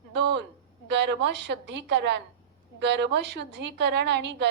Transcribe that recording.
2. गर्भशुद्धीकरण. गर्भशुद्धीकरण आणि.